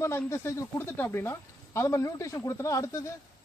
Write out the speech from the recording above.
நான் இந்த ஸ்டேஜில் கொடுத்துட்டேன் அப்படின்னா அது மாதிரி நியூட்ரிஷன் கொடுத்தேன்னா அடுத்தது.